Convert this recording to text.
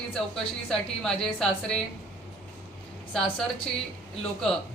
चौकशीसाठी माझे सासरे, सासरची लोक.